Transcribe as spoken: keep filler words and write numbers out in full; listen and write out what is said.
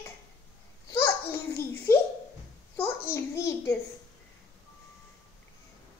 So easy, see? So easy it is.